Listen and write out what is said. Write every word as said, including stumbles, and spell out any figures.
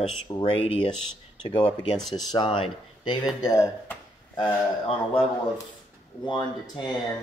Radius to go up against his side. David, uh, uh, on a level of one to ten,